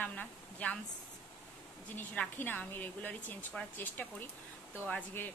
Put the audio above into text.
না, জামস জিনিস রাখি না আমি, রেগুলারই চেঞ্জ করার চেষ্টা করি। তো আজকে।